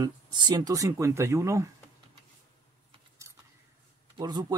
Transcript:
151, por supuesto.